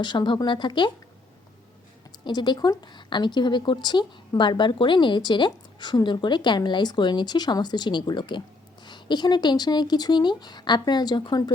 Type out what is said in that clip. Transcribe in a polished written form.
সম্ভাবনা থাকে। এই যে দেখুন আমি কিভাবে করছি, বারবার করে নেড়ে চেড়ে সুন্দর করে ক্যারামেলাইজ করে নিচ্ছি সমস্ত চিনিগুলোকে। এখানে টেনশনের কিছুই নেই। আপনারা যখন